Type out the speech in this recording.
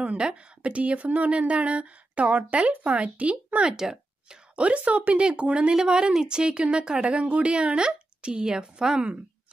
ഉണ്ട്. അപ്പോൾ TFM എന്ന് പറഞ്ഞാൽ എന്താണ്? Total fatty matter. ഒരു സോപ്പിന്റെ ഗുണനിലവാരം നിശ്ചയിക്കുന്ന ഘടകം കൂടിയാണ് TFM.